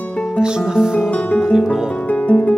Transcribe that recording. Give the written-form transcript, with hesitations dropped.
Es una forma de olor.